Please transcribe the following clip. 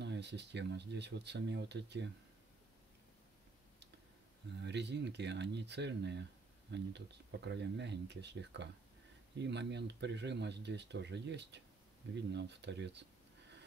Система. Здесь вот сами вот эти резинки, они цельные, они тут по краям мягенькие слегка. И момент прижима здесь тоже есть, видно вот в торец.